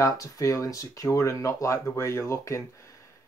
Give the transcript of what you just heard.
To feel insecure and not like the way you're looking.